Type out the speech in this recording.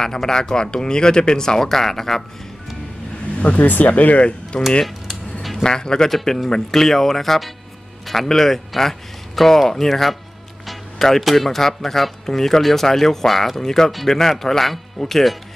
ธรรมดาก่อนตรงนี้ก็จะเป็นเสาอากาศนะครับ ก็คือเสียบได้เลยตรงนี้ นะแล้วก็จะเป็นเหมือนเกลียวนะครับ ขันไปเลยนะก็นี่นะครับ ไกปืนบังคับนะครับตรงนี้ก็เลี้ยวซ้ายเลี้ยวขวาตรงนี้ก็เดินหน้าถอยหลังโอเค